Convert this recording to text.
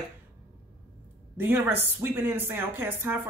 the universe sweeping in and saying, okay, it's time for